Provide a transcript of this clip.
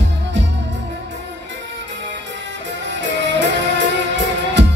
(no speech)